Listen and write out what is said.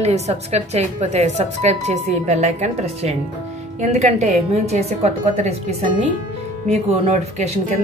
Subscribe చేయకపోతే subscribe చేసి bell icon press చేయండి. ఎందుకంటే మేము చేసే కొత్త కొత్త రెసిపీస్ అన్నీ మీకు నోటిఫికేషన్ కింద.